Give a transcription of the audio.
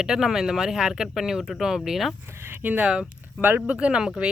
நம்ம இந்த மாதிரி ஹேர் கட் பண்ணி விட்டுட்டோம் அப்படின்னா இந்த பல்புக்கு நமக்கு வெயில்.